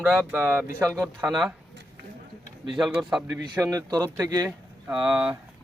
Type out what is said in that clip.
আমরা বিশালগড় থানা, বিশালগড় সাব ডিভিশনের তরফ থেকে।